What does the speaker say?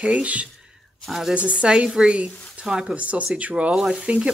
Quiche. There's a savoury type of sausage roll. I think it